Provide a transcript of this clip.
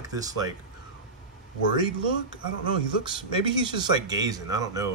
This like worried look. I don't know. He looks, maybe he's just like gazing. I don't know.